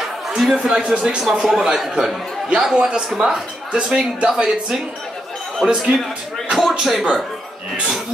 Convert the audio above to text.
Die wir vielleicht fürs nächste Mal vorbereiten können. Jago hat das gemacht, deswegen darf er jetzt singen. Und es gibt Coal Chamber.